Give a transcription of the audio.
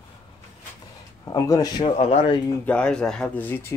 I'm gonna show a lot of you guys that have the ZT.